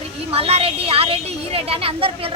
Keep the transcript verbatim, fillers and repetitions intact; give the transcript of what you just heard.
ఈ మల్లారెడ్డి, ఆ రెడ్డి, ఈ రెడ్డి అని అందరి పేర్లు.